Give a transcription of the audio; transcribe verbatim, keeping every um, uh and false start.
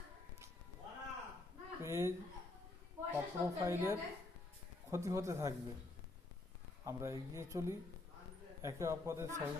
Page বা প্রোফাইলের ক্ষতি হতে থাকবে। আমরা এগিয়ে চলি, একে অপরের।